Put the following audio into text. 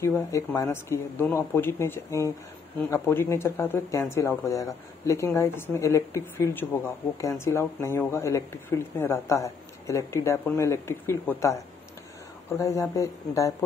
Q है, एक minus की है, दोनों अपोजिट नेचर का है तो एक कैंसिल आउट हो जाएगा। लेकिन गाइस इसमें इलेक्ट्रिक फील्ड जो होगा वो कैंसिल आउट नहीं होगा, इलेक्ट्रिक फील्ड इसमें रहता है, इलेक्ट्रिक डायपोल में इलेक्ट्रिक फील्ड होता है। और गाइस यहाँ पे डायपोल।